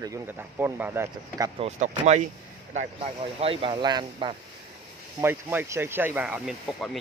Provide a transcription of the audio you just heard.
រថយន្តក្រដាសពន្ធបាទដែលកាត់ចូលស្តុកថ្មីក្តៅក្តៅហុយហុយបាទឡានបាទថ្មីថ្មីខ្ចីខ្ចីបាទអត់មានពុកអត់មាន។